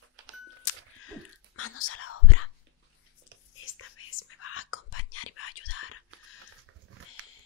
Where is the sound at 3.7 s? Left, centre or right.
Left.